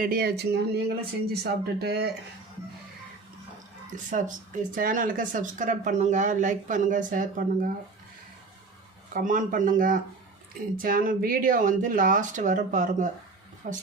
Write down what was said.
Ready ஆயிடுச்சுங்க. நீங்களும் செஞ்சு சாப்பிட்டுட்டு சேனலுக்கு சப்ஸ்கிரைப் பண்ணுங்கள், லைக் பண்ணுங்கள், ஷேர் பண்ணுங்கள், கமெண்ட் பண்ணுங்கள். சேனல் வீடியோ வந்து லாஸ்ட் வர பாருங்கள். ஃபஸ்ட்.